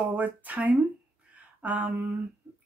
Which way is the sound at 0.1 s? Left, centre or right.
Right.